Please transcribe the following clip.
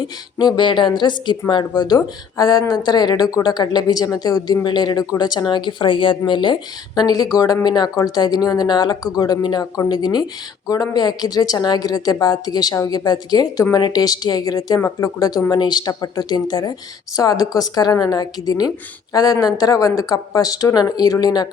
ನೀವು ಬೇಡ ಅಂದರೆ ಸ್ಕಿಪ್ ಮಾಡ್ಬೋದು. ಅದಾದ ನಂತರ ಎರಡು ಕೂಡ ಕಡಲೆ ಬೀಜ ಮತ್ತು ಉದ್ದಿನಬೇಳೆ ಎರಡು ಕೂಡ ಚೆನ್ನಾಗಿ ಫ್ರೈ ಆದಮೇಲೆ ನಾನಿಲ್ಲಿ ಗೋಡಂಬಿನ ಹಾಕ್ಕೊಳ್ತಾ ಇದ್ದೀನಿ. ಒಂದು 4 ಗೋಡಂಬಿನ ಹಾಕ್ಕೊಂಡಿದ್ದೀನಿ. ಗೋಡಂಬಿ ಹಾಕಿದರೆ ಚೆನ್ನಾಗಿರುತ್ತೆ ಬಾತಿಗೆ, ಶಾವಿಗೆ ಬಾತಿಗೆ ತುಂಬಾ ಟೇಸ್ಟಿಯಾಗಿರುತ್ತೆ. ಮಕ್ಕಳು ಕೂಡ ತುಂಬಾ ಇಷ್ಟಪಟ್ಟು ತಿಂತಾರೆ. ಸೊ ಅದಕ್ಕೋಸ್ಕರ ನಾನು ಹಾಕಿದ್ದೀನಿ. ಅದಾದ ನಂತರ ಒಂದು ಕಪ್ಪಷ್ಟು ನಾನು ಈರುಳ್ಳಿನ.